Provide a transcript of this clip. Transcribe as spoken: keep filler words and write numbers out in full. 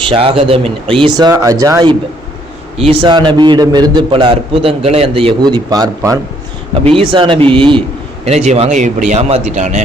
ஷாஹதமின் ஈசா அஜாயிப், ஈசா நபியிடமிருந்து பல அற்புதங்களை அந்த யகூதி பார்ப்பான். அப்போ ஈசா நபி என்ன செய்வாங்க, இப்படி ஏமாத்திட்டானே.